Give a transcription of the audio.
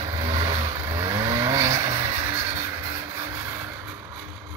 (no speech)